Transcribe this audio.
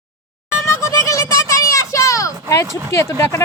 মামা কোথায় গেলে? তাড়াতাড়ি আসো। এই ছুটকি, এত ডাকা।